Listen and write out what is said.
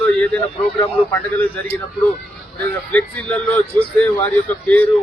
ఏదైనా ప్రోగ్రాంలు పండుగలు జరిగినప్పుడు ఫ్లెక్సీలలో చూస్తే వారి యొక్క పేరు.